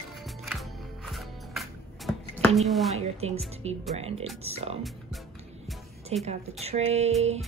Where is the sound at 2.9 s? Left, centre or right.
Right.